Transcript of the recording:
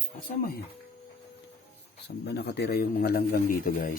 Asa ba yan? Saan ba nakatira yung mga langgam dito, guys?